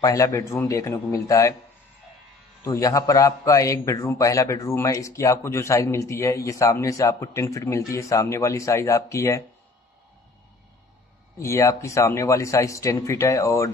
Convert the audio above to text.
पहला बेडरूम देखने को मिलता है। तो यहाँ पर आपका एक बेडरूम, पहला बेडरूम है। इसकी आपको जो साइज़ मिलती है ये सामने से आपको 10 फीट मिलती है। सामने वाली साइज़ आपकी है, ये आपकी सामने वाली साइज़ 10 फीट है। और